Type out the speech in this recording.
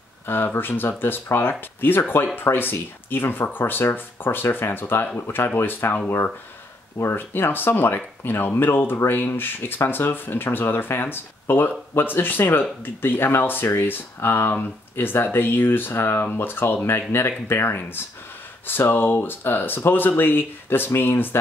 Versions of this product. These are quite pricey, even for Corsair fans, which I've always found were you know, somewhat, you know, middle of the range expensive in terms of other fans. But what's interesting about the ML series is that they use what's called magnetic bearings. So supposedly this means that